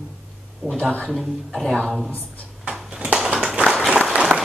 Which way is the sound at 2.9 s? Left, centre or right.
Right.